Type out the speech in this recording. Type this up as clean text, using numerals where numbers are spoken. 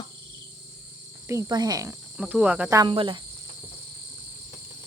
ปิ้งปลาแห้ง หมากถั่วก็ตำเบิดเลย